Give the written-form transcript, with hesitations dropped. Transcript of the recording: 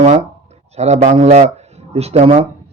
সারা Bangla ইজতেমা।